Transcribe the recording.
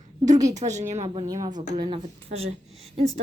Drugiej twarzy nie ma, bo nie ma w ogóle nawet twarzy. Więc to.